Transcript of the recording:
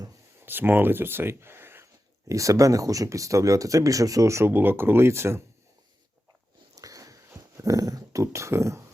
Смалець оцей. І себе не хочу підставляти. Це більше всього, що була кролиця. Тут.